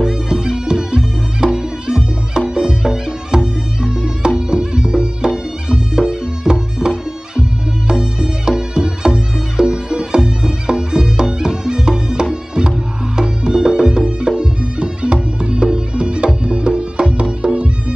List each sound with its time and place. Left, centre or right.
0.0 s music: right